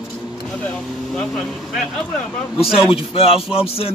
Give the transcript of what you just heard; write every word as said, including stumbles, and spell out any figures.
My bad. I'm, I'm trying to use the back. Oh, well, bro. What's up with you, fam? That's what I'm saying.